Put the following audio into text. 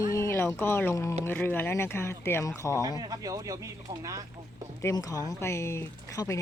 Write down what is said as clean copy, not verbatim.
นี่เราก็ลงเรือแล้วนะคะ เตรียมของ ครับเดี๋ยวมีของน้าของ เตรียมของไปเข้าไปใน